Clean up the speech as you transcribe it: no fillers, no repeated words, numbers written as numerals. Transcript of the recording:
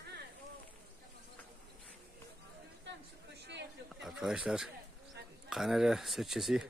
Arkadaşlar, Kanarya serçesi.